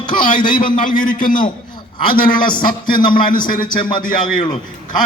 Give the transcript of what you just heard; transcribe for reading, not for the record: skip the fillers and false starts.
ദൈവം നൽകിയിരിക്കുന്നു. അതിലുള്ള സത്യം നമ്മൾ അനുസരിച്ച് മതിയാകുകയുള്ളൂ.